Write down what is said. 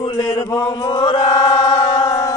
ফুলের ভোমরা।